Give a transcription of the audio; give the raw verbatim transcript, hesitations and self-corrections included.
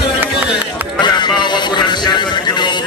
Wale ambao wako na siasa kidogo.